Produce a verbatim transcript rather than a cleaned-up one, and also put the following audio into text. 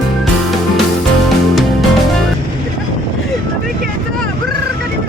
Tapi kayak brrr, kan.